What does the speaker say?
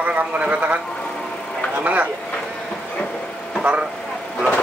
Kamu naik kereta kan? Seneng nggak? Ntar bulan.